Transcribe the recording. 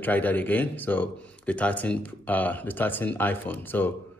Try that again. So the 13 iPhone. So.